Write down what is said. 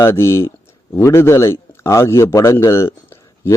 விடுதலை ஆகிய படங்கள்.